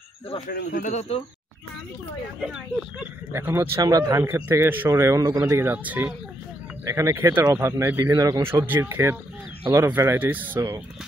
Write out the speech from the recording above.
এখন হচ্ছে আমরা ধান ক্ষেত থেকে সরে অন্য কোনো দিকে যাচ্ছি। এখানে ক্ষেতের অভাব নাই, বিভিন্ন রকম সবজির ক্ষেত, a lot of varieties. So.